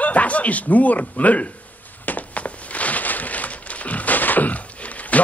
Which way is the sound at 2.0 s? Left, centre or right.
Left.